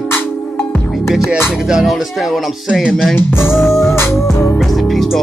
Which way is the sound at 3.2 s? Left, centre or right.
Left.